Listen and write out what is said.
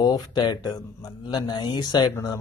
സോഫ്റ്റായിട്ട് നല്ല നൈസായിട്ടുണ്ട്.